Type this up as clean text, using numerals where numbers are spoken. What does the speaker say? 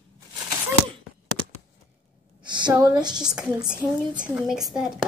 So let's just continue to mix that